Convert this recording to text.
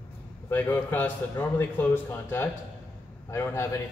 If I go across the normally closed contact, I don't have any.